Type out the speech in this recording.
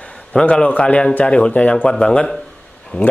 Cuman kalau kalian cari holdnya yang kuat banget,